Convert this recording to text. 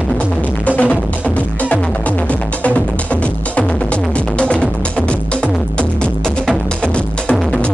(no speech)